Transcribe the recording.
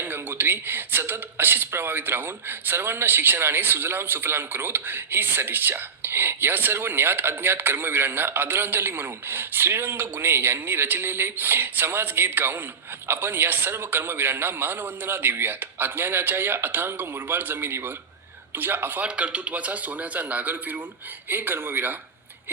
गंगोत्री सतत अशीच प्रभावित राहून सर्वांना शिक्षणाने सुजलाम सुफलाम करोत, हीच सदिच्छा. या सर्व ज्ञात अज्ञात कर्मवीरांना आदरांजली म्हणून श्रीरंग गुणे यांनी रचलेले समाजगीत गाऊन आपण या सर्व कर्मवीरांना मानवंदना देऊयात. अज्ञानाच्या या अथांग मुरबाड जमिनीवर तुझ्या अफाट कर्तृत्वाचा सोन्याचा नागर फिरून, हे कर्मवीरा.